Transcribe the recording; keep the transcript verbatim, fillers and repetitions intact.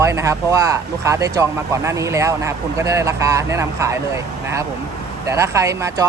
นะครับ เพราะว่าลูกค้าได้จองมาก่อนหน้านี้แล้วนะครับ คุณก็ได้ราคาแนะนำขายเลยนะครับผมแต่ถ้าใครมาจอง